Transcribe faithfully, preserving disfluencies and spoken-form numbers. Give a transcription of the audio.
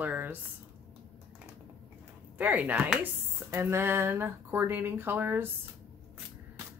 Very nice. And then coordinating colors.